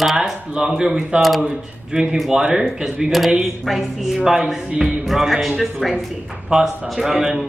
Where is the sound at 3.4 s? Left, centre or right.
Centre.